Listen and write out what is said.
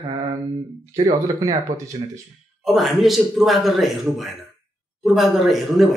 के अरे हजुरलाई कुनै आपत्ति छैन त्यसमा? अब हामीले चाहिँ पूर्वाग्रह हेर्नु भएन, पूर्वाग्रह हेर्नु नै भएन।